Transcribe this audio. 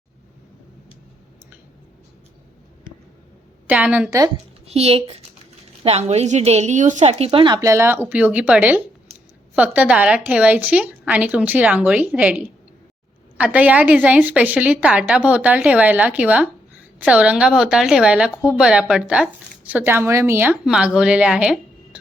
त्यानंतर ही एक रांगोळी जी डेली यूजसाठी पण आपल्याला उपयोगी पडेल. फक्त दारात ठेवायची आणि तुमची रांगोळी रेडी. आता या डिझाईन स्पेशली ताटाभोवताल ठेवायला किंवा चौरंगाभोवताल ठेवायला खूप बऱ्या पडतात. सो त्यामुळे मी या मागवलेल्या आहे.